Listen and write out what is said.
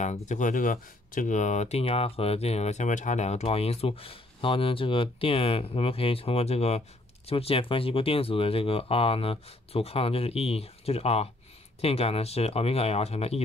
个，就和这个电压和电流的相位差两个主要因素。然后呢，这个电我们可以通过这个，就之前分析过电阻的这个 R 呢，阻抗就是 E，就是 R，电感呢是欧米伽 L 乘了 E。